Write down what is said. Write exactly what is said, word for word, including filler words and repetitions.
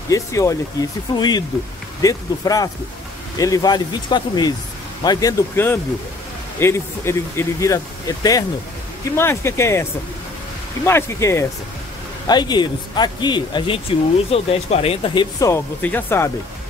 Esse óleo aqui, esse fluido dentro do frasco, ele vale vinte e quatro meses. Mas dentro do câmbio, ele, ele, ele vira eterno. Que mágica que é essa? Que mágica que é essa? Aí, guerreiros, aqui a gente usa o dez quarenta Repsol, vocês já sabem.